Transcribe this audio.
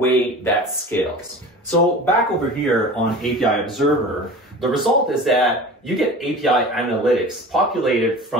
Way that scales. So back over here on APIObserver, the result is that you get API analytics populated from